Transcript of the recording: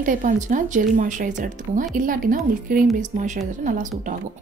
டைப்பாக இருந்துச்சுன்னா gel moisturiser எடுத்துக்கோங்க. இல்லாட்டினா உங்களுக்கு cream paste moisturiser நல்லா சூட் ஆகும்.